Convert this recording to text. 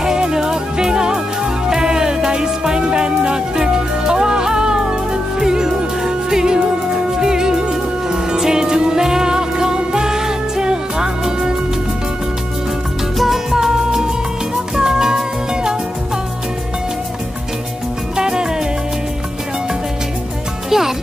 Hale og vinger, bad dig i springvand og dyk over havnen, flyv, flyv, flyv, til du mærker natteravnen. Ja.